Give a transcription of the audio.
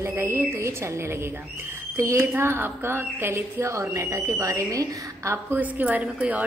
लगाइए तो ये चलने लगेगा। तो ये था आपका कैलेथिया ऑर्नेटा के बारे में। आपको इसके बारे में कोई और